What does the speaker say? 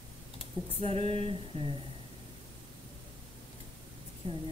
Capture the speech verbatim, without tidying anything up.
복사를 예, 어떻게 하냐.